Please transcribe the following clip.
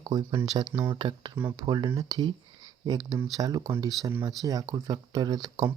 કોઈ પણ જાતનો ટ્રેક્ટરમાં ફોલ્ટ નથી, એકદમ ચાલુ કન્ડિશનમાં છે. આખું ટ્રેક્ટર.